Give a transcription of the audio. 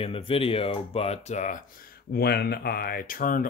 In the video, but when I turned